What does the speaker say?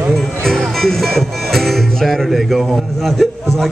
Saturday, go home.